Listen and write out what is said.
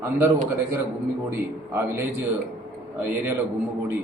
అందరూ ఒక దగ్గర గుమ్మిగూడి ఆ విలేజ్ ఏరియాలో గుమ్మిగూడి.